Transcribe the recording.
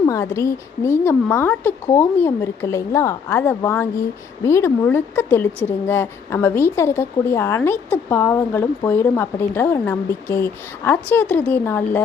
மாதிரி நீங்கள் மாட்டு கோமியம் இருக்கு இல்லைங்களா, அதை வாங்கி வீடு முழுக்க தெளிச்சிருங்க. நம்ம வீட்டில் இருக்கக்கூடிய அனைத்து பாவங்களும் போயிடும் அப்படின்ற ஒரு நம்பிக்கை. அட்சய திருதியை நாளில்.